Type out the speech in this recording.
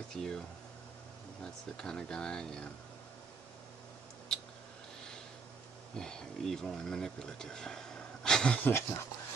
With you. That's the kind of guy I am. Evil and manipulative. You know.